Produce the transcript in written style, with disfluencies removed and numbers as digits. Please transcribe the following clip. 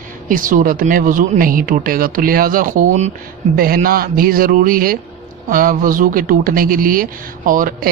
इस सूरत में वज़ू नहीं टूटेगा। तो लिहाजा खून बहना भी ज़रूरी है वज़ू के टूटने के लिए, और।